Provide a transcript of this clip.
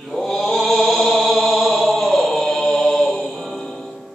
No.